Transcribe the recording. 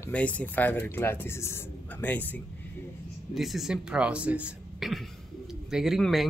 Amazing fiberglass. This is amazing. This is in process. The Greenman.